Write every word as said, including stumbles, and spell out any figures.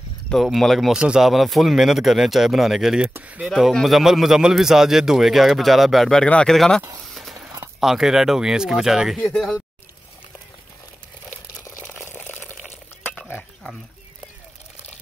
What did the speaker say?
तो मलक मोहसिन साहब ना फुल मेहनत कर रहे हैं चाय बनाने के लिए। तो मुजम्मल मुजम्मल भी साथ ये धुएं के आगे बेचारा बैठ बैठ के ना आंखें दिखाना, आंखें रेड हो गई हैं इसकी बेचारे की।